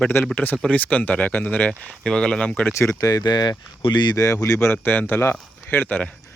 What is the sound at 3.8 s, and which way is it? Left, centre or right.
Speech, left.